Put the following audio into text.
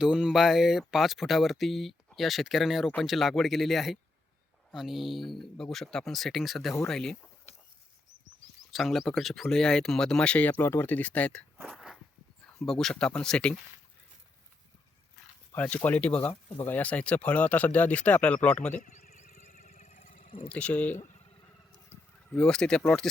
2 bye 5 फुटावरती या शेतकऱ्याने या रोपांची लागवड केलेली आहे आणि बघू शकता आपण, सेटिंग सध्या होऊ राहिली आहे. चांगल्या प्रकारचे फुलंही आहेत, मधमाशा या प्लॉटवरती दिसत आहेत. बघू शकता आपण सेटिंग, फळाची क्वालिटी बघा. बघा, या साईजचं फळं आता सध्या दिसतं आहे आपल्याला प्लॉटमध्ये. अतिशय व्यवस्थित या प्लॉटची.